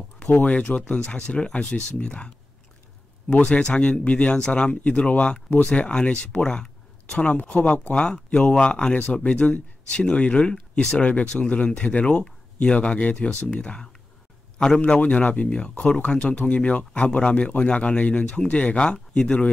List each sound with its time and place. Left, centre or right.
0.2 s speech: left
3.4 s speech: centre